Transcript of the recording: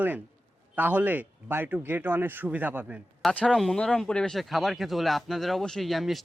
বলেন, তাহলে by to gate ওয়ানের সুবিধা পাবেন। তাছাড়াও মনোরম পরিবেশে খাবার খেতে হলে আপনাদের অবশ্যই ইয়ামি।